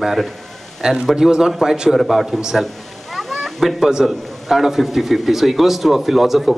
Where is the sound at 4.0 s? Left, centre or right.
Centre.